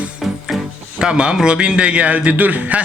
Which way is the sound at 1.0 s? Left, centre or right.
Centre.